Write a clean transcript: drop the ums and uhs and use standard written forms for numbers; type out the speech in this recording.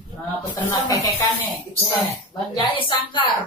Nah, peternak kekekan nih. Nih, Bang Jais Sangkar.